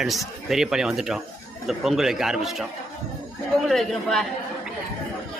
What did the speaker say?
Friends, Periyapalayam வந்துட்டோம். இந்த பொங்கல் வைக்க ஆரம்பிச்சிட்டோம். பொங்கல் வைக்கிறோம்ப்பா.